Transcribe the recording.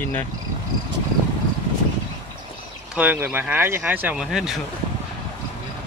Nhìn này. Thuê người mà hái chứ hái sao mà hết được.